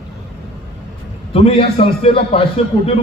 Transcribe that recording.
तुम्ही या संस्थेला 500 कोटी.